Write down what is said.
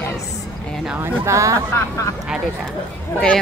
Yes. Ayan o, diba? Ah, dito. Ito.